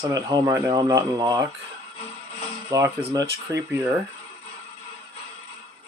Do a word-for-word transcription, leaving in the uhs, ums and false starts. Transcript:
I'm at home right now. I'm not in Locke. Locke is much creepier.